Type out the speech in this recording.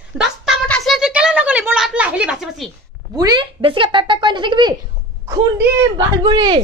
10টা মতা আছিলে, তুই কেলে নগলি? মোৰ ল'ৰাটোলৈ আহিলি বাচি বাচি। বুঢ়ী, বেছিকে পেক পেক কৰি নাথাকিবি, খুন্দিম বাল বুঢ়ী।